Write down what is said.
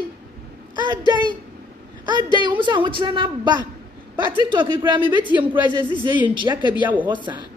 Adan, adan, wɔn sɛ ahokyerɛ no aba. Ba TikTok koraa mebɛtie mu koraa sɛ sisi yɛ ntua ka bi wɔ hɔ saa.